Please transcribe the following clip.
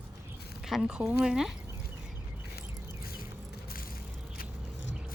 คันโค้งเลยนะ